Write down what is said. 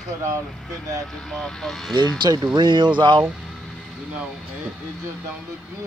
Cut all the fitting out this motherfucker. And then you take the rims off. You know, and it just don't look good.